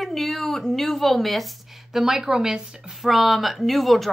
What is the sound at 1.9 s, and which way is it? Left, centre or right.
Speech, centre.